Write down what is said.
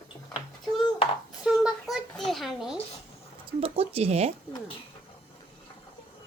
숨바꼭질 하네. 숨바꼭질 해? 응.